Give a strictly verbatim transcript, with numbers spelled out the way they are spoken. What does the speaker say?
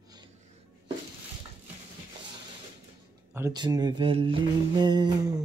Arjun valley में।